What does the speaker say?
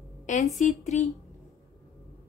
NC3.